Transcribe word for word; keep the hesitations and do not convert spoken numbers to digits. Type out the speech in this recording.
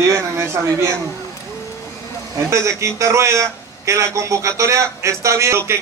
Viven en esa vivienda. Entonces, de quinta rueda, que la convocatoria está bien. Lo que